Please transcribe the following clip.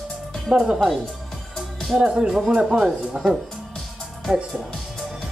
Bardzo fajnie. Teraz to już w ogóle poezja. Ekstra.